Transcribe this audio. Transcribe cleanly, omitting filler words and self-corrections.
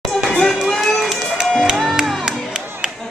Some good blues?